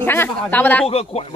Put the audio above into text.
你看看大不大？